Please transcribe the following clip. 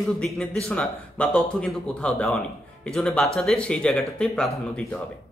দিক নির্দেশনা বা তথ্য কিন্তু কোথাও দেওয়া নেই। এই জন্য বাচ্চাদের সেই জায়গাটাতে প্রাধান্য দিতে হবে।